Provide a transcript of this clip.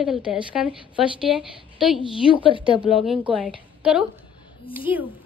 करते हैं। इसका फर्स्ट ये तो यू करते हैं ब्लॉगिंग को ऐड करो। यू।